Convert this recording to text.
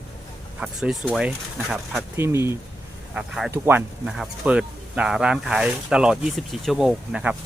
ผักสวยๆนะครับ ผักที่มี ขายทุกวันนะครับ เปิดร้านขายตลอด 24 ชั่วโมงนะครับ